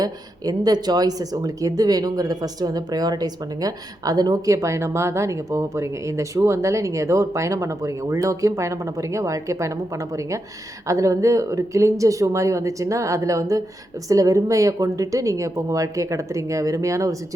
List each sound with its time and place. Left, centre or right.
0.0 s a woman's voice: right